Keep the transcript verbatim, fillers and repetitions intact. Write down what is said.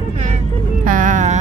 हाँ।